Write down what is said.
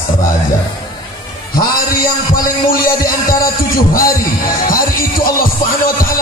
Rajab. Hari yang paling mulia di antara 7 hari. Hari itu Allah Subhanahu wa taala.